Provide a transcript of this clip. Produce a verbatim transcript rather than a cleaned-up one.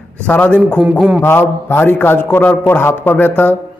সারাদিন ঘুম ঘুম ভাব, ভারী কাজ করার পর হাত পা ব্যথা।